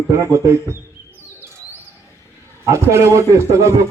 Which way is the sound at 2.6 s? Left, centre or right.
Right.